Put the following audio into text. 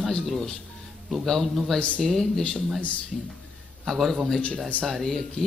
Mais grosso. Lugar onde não vai ser, deixa mais fino. Agora vamos retirar essa areia aqui.